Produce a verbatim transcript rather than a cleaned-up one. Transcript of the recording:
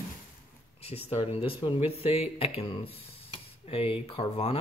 She's starting this one with a Ekans, a Carvanha.